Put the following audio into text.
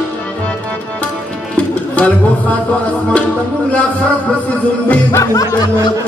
خلکو خاطو اسمان ته مونږ لا خره پسې زومبېږو.